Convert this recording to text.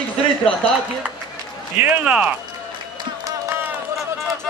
Z Rytra, tak? Jelna!